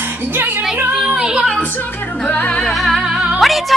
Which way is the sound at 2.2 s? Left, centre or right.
Left.